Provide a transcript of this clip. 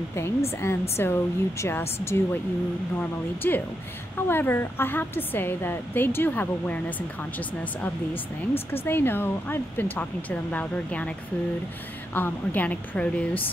Things, and so you just do what you normally do. However, I have to say that they do have awareness and consciousness of these things because they know I've been talking to them about organic food, organic produce.